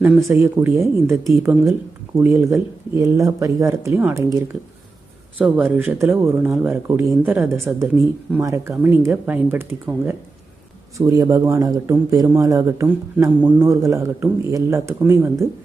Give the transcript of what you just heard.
நம்ம செய்யக்கூடிய இந்த தீபங்கள், குளியல்கள் எல்லா பரிகாரத்துலேயும் அடங்கியிருக்கு. ஸோ வருஷத்தில் ஒரு நாள் வரக்கூடிய இந்த ரத சப்தமி மறக்காமல் நீங்கள் பயன்படுத்திக்கோங்க. சூரிய பகவானாகட்டும், பெருமாளாகட்டும், நம் முன்னோர்களாகட்டும் எல்லாத்துக்குமே வந்து.